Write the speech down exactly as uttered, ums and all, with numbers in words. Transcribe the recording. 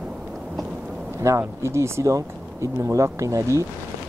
Non, il dit ici donc, Ibn Mulaqin a dit.